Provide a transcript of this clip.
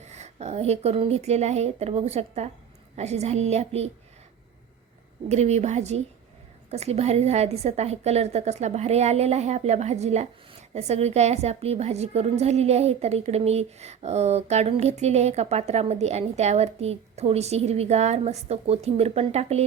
हे करून घेतलेलं आहे. तर बघू शकता, अशी झालेली आपली ग्रेव्ही भाजी कसली भारी दिसत आहे. कलर तर कसला भारी आलेला आहे आपल्या भाजीला. तर सगळी काय असं आपली भाजी करून झालेली आहे. तर इकडे मी काढून घेतलेली आहे एका पात्रामध्ये आणि त्यावरती थोडीशी हिरवीगार मस्त कोथिंबीर पण टाकली.